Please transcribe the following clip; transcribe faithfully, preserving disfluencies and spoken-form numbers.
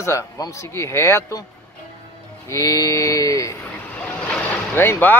Vamos seguir reto. E lá embaixo.